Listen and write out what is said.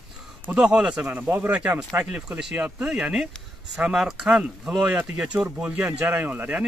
Xudo xohlasa, mana Bobur akamiz taklif qilishyapti, ya'ni Samarqand viloyatigacha bo'lgan jarayonlar, ya'ni.